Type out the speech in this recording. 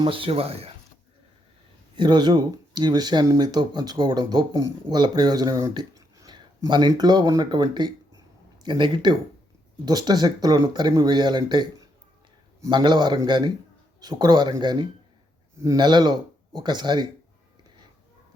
శివాయ. ఈరోజు ఈ విషయాన్ని మీతో పంచుకోవడం, ధూపం వల్ల ప్రయోజనం ఏమిటి? మన ఇంట్లో ఉన్నటువంటి నెగిటివ్ దుష్ట శక్తులను తరిమి వేయాలంటే మంగళవారం కానీ శుక్రవారం కానీ నెలలో ఒకసారి.